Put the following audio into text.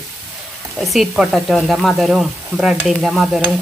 Sweet പൊട്ടറ്റോന്റെ മധുരവും ബ്രെഡിന്റെ മധുരവും.